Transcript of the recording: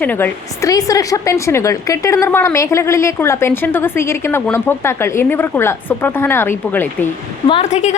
സ്ത്രീ സുരക്ഷാ പെൻഷനുകൾ, കെട്ടിട നിർമ്മാണ മേഖലകളിലേക്കുള്ള പെൻഷൻ തുക സ്വീകരിക്കുന്ന ഗുണഭോക്താക്കൾ എന്നിവർക്കുള്ള സുപ്രധാന അറിയിപ്പുകൾ എത്തി. വാർദ്ധക്യ.